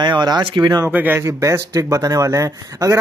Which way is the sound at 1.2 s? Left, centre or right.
Right.